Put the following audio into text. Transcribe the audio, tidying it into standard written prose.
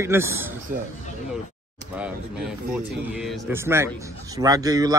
Greatness. What's up? You know the vibes, man. 14 years. Yo, Smack, Rock gave you.